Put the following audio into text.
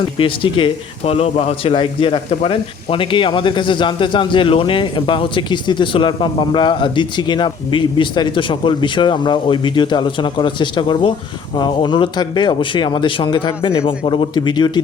পেজটিকে ফলো বা হচ্ছে লাইক দিয়ে রাখতে পারেন। অনেকেই আমাদের কাছে জানতে চান যে লোনে বা হচ্ছে কিস্তিতে সোলার পাম্প আমরা দিচ্ছি কিনা। বিস্তারিত সকল বিষয় আমরা ওই ভিডিওতে আলোচনা করার চেষ্টা করব। অনুরোধ থাকবে অবশ্যই আমাদের সঙ্গে থাকবেন এবং পরবর্তী ভিডিওটি।